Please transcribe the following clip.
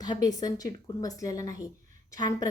बेसन चिटकून बसलेला नाही. छान.